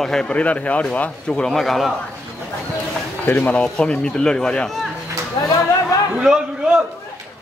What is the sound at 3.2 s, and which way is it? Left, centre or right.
Speech, left.